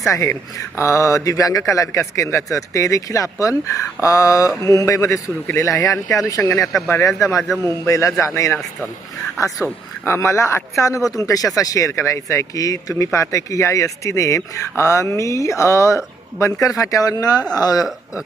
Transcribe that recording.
आहे दिव्यांग कला विकास केंद्राचं, ते देखील आपण मुंबईमध्ये सुरू केलेलं आहे आणि त्या अनुषंगाने आता बऱ्याचदा माझं मुंबईला जाणं येणं असतं. असो, मला आजचा अनुभव तुमच्याशी असा शेअर करायचा आहे की तुम्ही पाहताय की ह्या STने मी बनकर फाट्यावरनं.